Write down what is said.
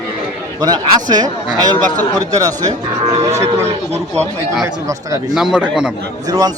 মানে আছে, সায়ল বাচ্চার খরিদ্দার আছে, সে তুলনায় একটু গরু কম, এই জন্য একটু 10 টাকা বেশি। নাম্বারটা কোন আপনার? 01।